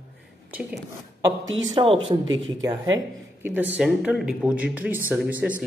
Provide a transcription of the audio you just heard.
ठीक है, अब तीसरा ऑप्शन देखिए क्या है कि the Central Depository Services.